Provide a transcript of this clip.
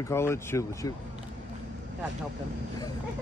Call it shoot, shoot. God help him.